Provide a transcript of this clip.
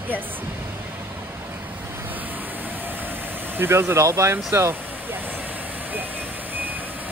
Yes. He does it all by himself. Yes. Yes.